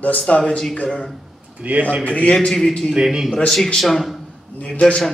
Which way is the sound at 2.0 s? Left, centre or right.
Left.